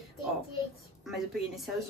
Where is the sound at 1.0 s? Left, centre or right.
Centre.